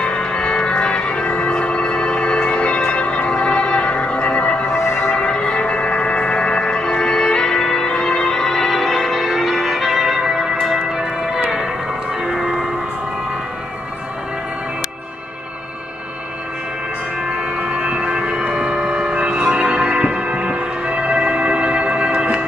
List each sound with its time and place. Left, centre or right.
0.0 s music: centre
4.7 s music: left
5.1 s music: centre
10.7 s church bell: centre
12.2 s music: centre
17.4 s a sound: right